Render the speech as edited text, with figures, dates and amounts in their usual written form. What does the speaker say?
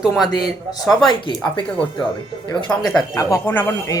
তোমাদের সবাইকে অপেক্ষা করতে হবে এবং সঙ্গে থাকতে হবে। কখন আবার?